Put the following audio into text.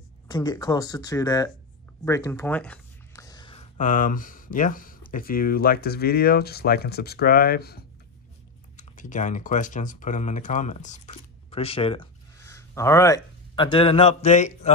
Can get closer to that breaking point. Yeah, if you like this video, just like and subscribe. If you got any questions, put them in the comments. Appreciate it. All right, I did an update.